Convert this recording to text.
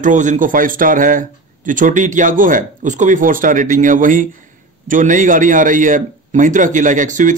अल्ट्रोज इनको 5 स्टार है, जो छोटी टियागो है उसको भी 4 स्टार रेटिंग है। वहीं जो नई गाड़ी आ रही है महिंद्रा की, लाइक XUV